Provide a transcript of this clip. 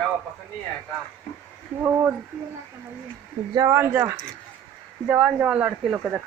वो जवान जवान जवान लड़की लोग के।